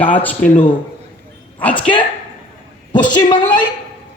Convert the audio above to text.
কাজ পেল। আজকে পশ্চিমবাংলায়।